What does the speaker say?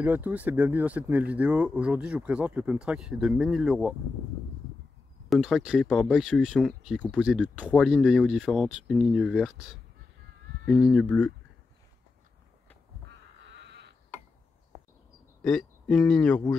Salut à tous et bienvenue dans cette nouvelle vidéo. Aujourd'hui je vous présente le pump track de Mesnil-le-Roi. Pump track créé par Bike Solutions qui est composé de trois lignes de niveau différentes, une ligne verte, une ligne bleue et une ligne rouge.